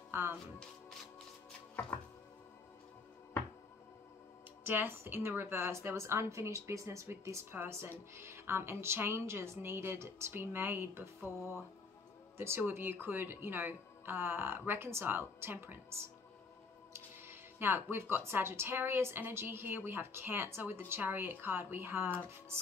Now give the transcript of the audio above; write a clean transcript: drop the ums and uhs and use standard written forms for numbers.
Death in the reverse. There was unfinished business with this person, and changes needed to be made before the two of you could, you know, reconcile. Temperance. Now, we've got Sagittarius energy here. We have Cancer with the Chariot card. We have